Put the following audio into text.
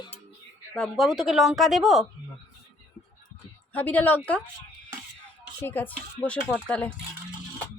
বাবু, বাবু তোকে লঙ্কা দেবো? খাবি না লঙ্কা? ঠিক আছে, বসে পড় তাহলে।